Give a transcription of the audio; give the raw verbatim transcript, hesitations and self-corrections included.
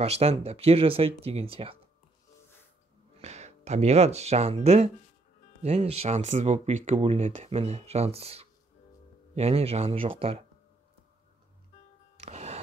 Ағаштан дәптер жасайды деген сияқты. Табиғат жанды және жансыз болып екіге бөлінеді. Міне, жансыз, яғни жаны жоқтар.